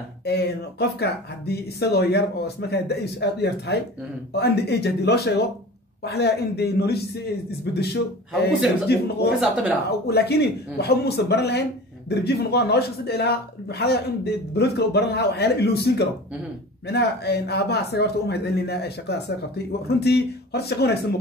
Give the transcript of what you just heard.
Qofka haddii isagoo yar oo ismarkaa da'diisu aad u yar tahay oo under age haddii loo sheego, waxaa laga yaabaa in dee noloshiisa ay isbedesho, Ha, uu ku darbijiif noqdo. Uu xisaabtami lahaa. Laakiin waxa muusan baran lahayn, darbijiif noqo, nolosha si dhici lahaa. Waxaa laga yaabaa in dee balwad kale u baran lahaa, waxyaala ilowsiin karo. Micnaha aabaha asaga horta u mahad celinayna ee shaqada asaga qabtay. Runtii horta shaqo wanaagsan.